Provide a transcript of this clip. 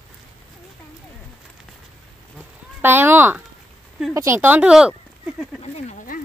Bay mà. Có chuyện toán được.